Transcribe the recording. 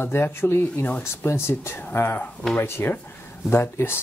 They actually, you know, explains it right here, that is.